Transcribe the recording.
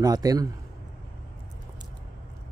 Natin.